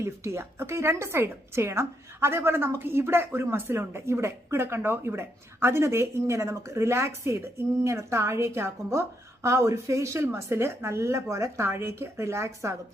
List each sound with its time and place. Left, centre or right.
0.0 s a woman's voice: right